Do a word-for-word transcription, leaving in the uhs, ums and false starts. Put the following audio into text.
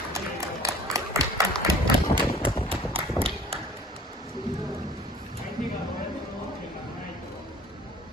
相手がどうやって戻ってるかないと。